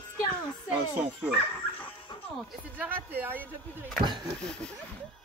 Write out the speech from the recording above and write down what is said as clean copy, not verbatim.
15, 16, Ah, 100 fois. 30. Et c'est déjà raté, hein, il n'y a déjà plus de rythme.